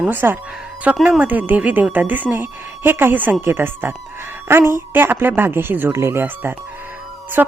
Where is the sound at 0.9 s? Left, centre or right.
Centre.